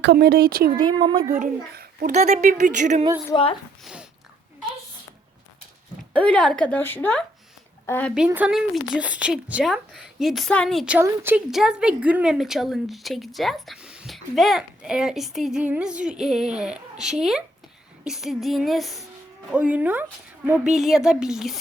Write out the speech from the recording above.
Kamerayı çevireyim ama görün. Burada da bir bücürümüz var. Öyle arkadaşlar. Beni tanıyın videosu çekeceğim. 7 saniye challenge çekeceğiz ve gülmeme challenge çekeceğiz. Ve istediğiniz şeyi, istediğiniz oyunu mobil ya da bilgisayar.